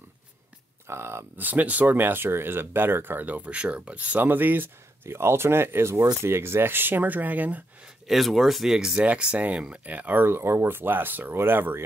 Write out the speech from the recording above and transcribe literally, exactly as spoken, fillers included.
Um, the Smitten Swordmaster is a better card, though, for sure. But some of these, the alternate is worth the exact Shimmer Dragon is worth the exact same, or, or worth less, or whatever. You